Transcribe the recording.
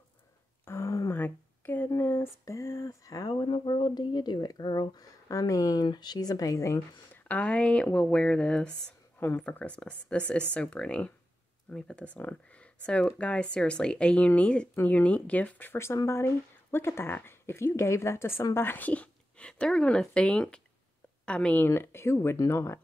Oh my goodness, Beth, how in the world do you do it, girl? I mean, she's amazing. I will wear this home for Christmas. This is so pretty. Let me put this on. So, guys, seriously, a unique, unique gift for somebody. Look at that. If you gave that to somebody, they're going to think, I mean, who would not?